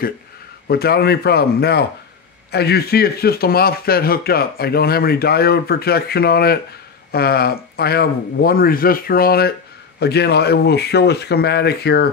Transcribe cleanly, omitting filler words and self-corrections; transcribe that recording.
Without any problem. Now, as you see, it's just a MOSFET hooked up. I don't have any diode protection on it. I have one resistor on it. Again, it will show a schematic here.